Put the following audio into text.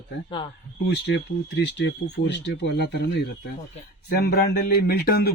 Two step, three step, four step ಎಲ್ಲ ತರನು ಇರುತ್ತೆ. Same brand ಅಲ್ಲಿ ಮಿಲ್ಟನ್.